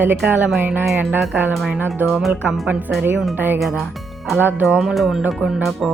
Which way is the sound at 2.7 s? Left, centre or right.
Right.